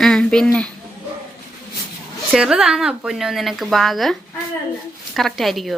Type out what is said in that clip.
പിന്നെ ചെറുതാണോ പൊന്നു നിനക്ക് ബാഗ്? കറക്റ്റ് ആയിരിക്കുമോ?